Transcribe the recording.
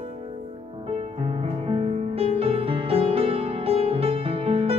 (no speech)